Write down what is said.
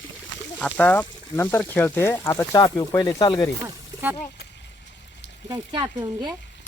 आता नंतर खेळते, आता चहा पिऊ पहिले, चाल घरी. होय, चल. जाय, चहा पिऊन घे.